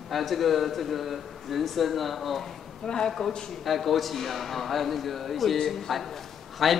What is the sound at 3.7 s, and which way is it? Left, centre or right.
A man's voice, centre.